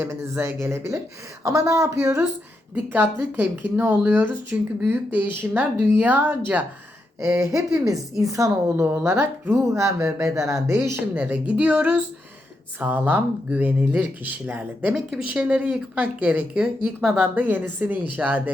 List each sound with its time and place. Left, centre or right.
0.0 s speech: right
2.7 s speech: right
7.2 s speech: right
8.7 s speech: right
11.1 s speech: right
12.8 s speech: right; by 17.2 s centre
17.3 s speech: right